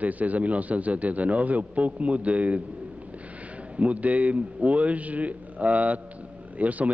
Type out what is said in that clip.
1986 a 1989, eu pouco mudei. Mudei hoje, eles são.